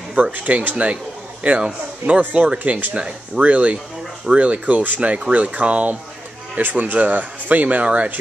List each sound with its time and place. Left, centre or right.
0.2 s speech: right